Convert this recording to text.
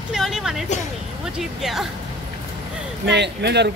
Clearly won it for me. वो जीत गया। मैं।